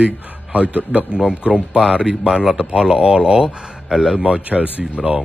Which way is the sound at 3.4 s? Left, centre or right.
Centre.